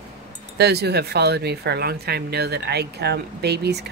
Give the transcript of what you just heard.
Those who have followed me for a long time know that babies